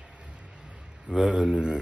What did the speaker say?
Ve ölünür.